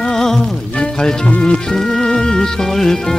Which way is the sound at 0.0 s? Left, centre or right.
Centre.